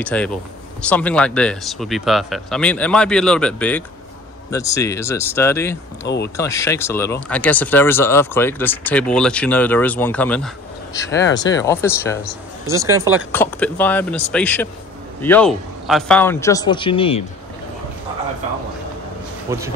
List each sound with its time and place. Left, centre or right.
0.0 s speech: centre
6.0 s speech: left
6.3 s speech: centre
12.6 s speech: centre
13.3 s speech: centre
19.5 s speech: centre